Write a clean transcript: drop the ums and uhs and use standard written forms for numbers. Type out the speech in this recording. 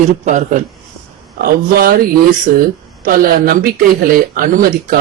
இருப்பார்கள். அவ்வாறு இயேசு பல நம்பிக்கைகளை அனுமதிக்கார்.